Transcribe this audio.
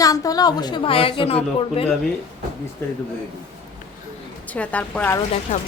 জানতে হলে অবশ্যই ভাইয়াকে নক করবেন। আমি বিস্তারিত বলে দিই। আচ্ছা, তারপর আরো দেখাবো।